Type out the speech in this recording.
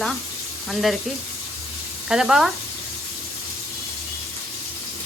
అందరికీ కదా బావా?